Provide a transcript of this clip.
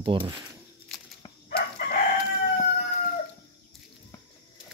Por.